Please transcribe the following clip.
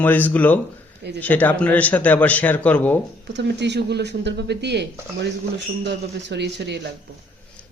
মরিচগুলো সেটা আপনাদের সাথে আবার শেয়ার করব। প্রথমে টিস্যুগুলো সুন্দরভাবে দিয়ে মরিচগুলো সুন্দরভাবে ছড়িয়ে ছড়িয়ে লাগবো।